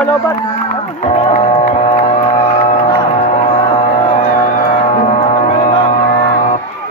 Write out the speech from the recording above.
Lobat.